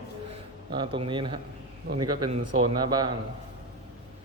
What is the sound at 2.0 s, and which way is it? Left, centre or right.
Speech, right.